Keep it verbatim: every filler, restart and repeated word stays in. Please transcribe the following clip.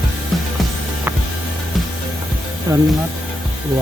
ต้นวัด